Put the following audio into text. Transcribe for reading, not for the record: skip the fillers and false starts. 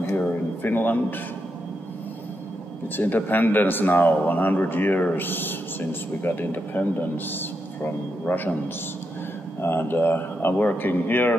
Here in Finland. It's independence now, 100 years since we got independence from Russians. And I'm working here.